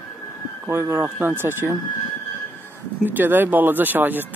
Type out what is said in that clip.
Qoy qıraqdan çəkim. İndi gedək balaca şagirdlərə.